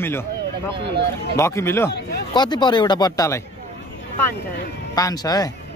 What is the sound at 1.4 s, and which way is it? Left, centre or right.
Speech, centre.